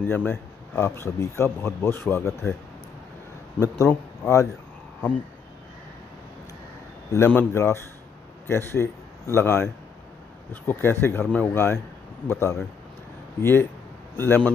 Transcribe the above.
में आप सभी का बहुत बहुत स्वागत है। मित्रों, आज हम लेमन ग्रास कैसे लगाएं, इसको कैसे घर में उगाएं बता रहे हैं। ये लेमन।